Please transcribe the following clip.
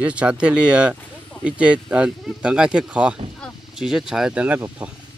Siab tshav thiaj li ib ce tawv nqaij thiaj khov, tsis siab tshav tawv nqaij phom phom.